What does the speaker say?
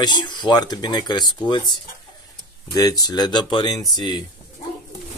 Foarte bine crescuți. Deci le dă părinții.